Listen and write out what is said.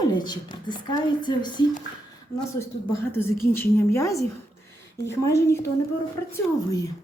Боляче, притискаються всі. У нас ось тут багато закінчення м'язів, їх майже ніхто не пропрацьовує.